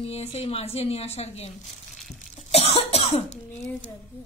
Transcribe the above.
নিয়ে এসে মাঝে নিয়ে আসার গেম।